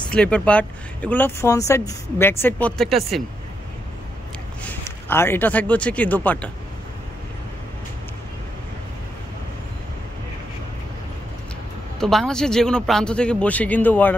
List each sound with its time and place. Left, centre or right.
0.1 s speech: centre
4.6 s speech: centre
12.0 s speech: centre